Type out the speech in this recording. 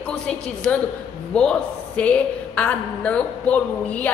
Conscientizando você a não poluir.